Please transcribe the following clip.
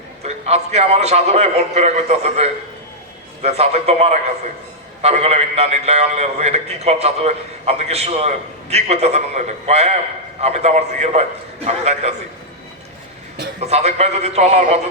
তো আজকে আমার সাধু ভাই ফোন করে কইতাছে যে সাদেক তো মারা গেছে। আমি বললাম ইন্না নিল্লাহি, এটা কি কন সাধু ভাই, আপনি কি কি কইতাছেন? এটা কয় হ্যাঁ, আমি তো আমার জিগের ভাই, আমি যাইতাছি। তো সাদেক ভাই যদি চলার পথে।